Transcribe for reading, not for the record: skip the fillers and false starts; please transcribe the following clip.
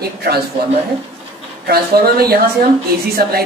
एक ट्रांसफार्मर है। ट्रांसफार्मर में यहाँ से हम एसी सप्लाई।